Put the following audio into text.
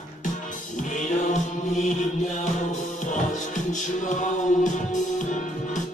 We don't need no thought control.